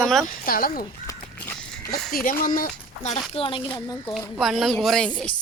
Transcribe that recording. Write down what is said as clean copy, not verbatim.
നമ്മൾ തളർന്നു. ഇവിടെ സ്ഥിരം വന്ന് നടക്കുകയാണെങ്കിൽ വണ്ണം കുറയും. വണ്ണം കുറയും.